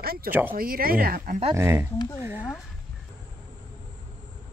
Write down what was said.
안쪽 거의 라인을 안 봐도 될 정도예요.